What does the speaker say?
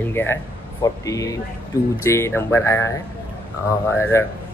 मिल गया है, 42J number आया है। और।